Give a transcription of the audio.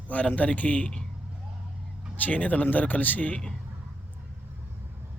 వారందరికీ చేనేతలందరూ కలిసి.